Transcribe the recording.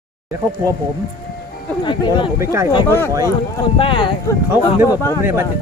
แล้วเขากลัวผม พอเราผมไปใกล้เขาก็ถอย คนบ้า เขาคงนึกว่าผมเนี่ยมาติด